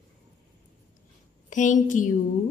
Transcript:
Thank you.